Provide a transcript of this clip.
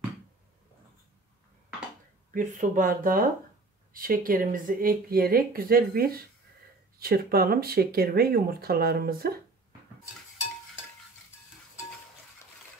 Bir su bardağı şekerimizi ekleyerek güzel bir çırpalım şeker ve yumurtalarımızı.